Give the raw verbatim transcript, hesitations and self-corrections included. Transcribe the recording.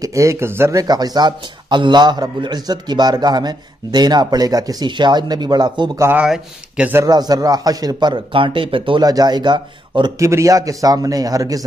एक ज़र्रे का हिसाब अल्लाह रब्बुल इज़्ज़त की बारगाह में देना पड़ेगा। किसी शायर ने भी बड़ा खूब कहा है कि ज़र्रा ज़र्रा हश्र पर कांटे पे तोला जाएगा और किबरिया के सामने हरगिज़।